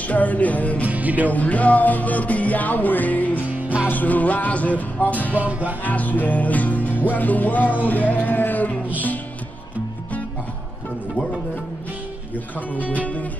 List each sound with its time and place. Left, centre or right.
0.0 s music: left
0.8 s music: right
1.3 s music: left
5.4 s music: right
5.9 s music: left
12.9 s music: left